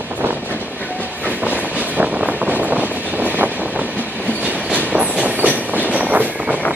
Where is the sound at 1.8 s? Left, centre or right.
Right.